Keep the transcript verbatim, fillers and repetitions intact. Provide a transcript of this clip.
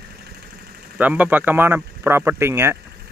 ரொம்ப பக்கமான ப்ராப்பர்ட்டிங்க.